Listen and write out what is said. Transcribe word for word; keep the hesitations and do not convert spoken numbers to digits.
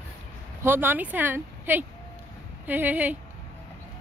Hold mommy's hand. Hey. Hey, hey, hey.